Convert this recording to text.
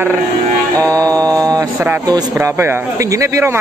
100 berapa ya? Tingginya piro, Mas?